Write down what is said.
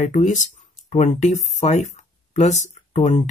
Y2 is 25 plus 20.